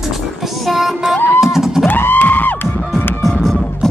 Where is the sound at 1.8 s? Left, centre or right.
Left.